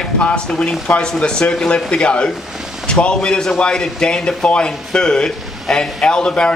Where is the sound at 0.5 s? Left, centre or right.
Centre.